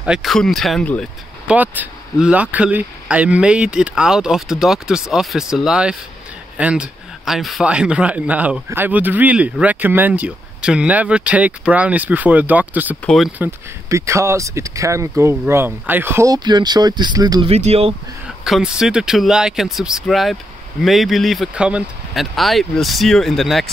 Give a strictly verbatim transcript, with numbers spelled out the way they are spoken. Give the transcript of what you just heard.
I couldn't handle it. But luckily I made it out of the doctor's office alive and I'm fine right now. I would really recommend you to never take brownies before a doctor's appointment because it can go wrong. I hope you enjoyed this little video. Consider to like and subscribe, maybe leave a comment, and I will see you in the next